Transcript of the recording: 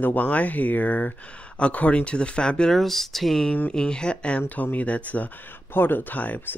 The one I hear, according to the fabulous team in HeadM, told me that's the prototypes.